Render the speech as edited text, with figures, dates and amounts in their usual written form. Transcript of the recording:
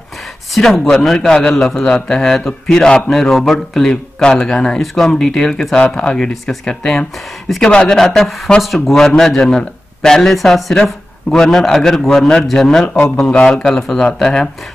सिर्फ गवर्नर का अगर लफ्ज़ आता है तो फिर आपने रॉबर्ट क्लिव का लगाना है। इसको हम डिटेल के साथ आगे डिस्कस करते हैं। इसके बाद अगर आता है first governor general, पहले साथ सिर्फ गवर्नर, अगर governor general of Bengal का लफ्ज़ आता है।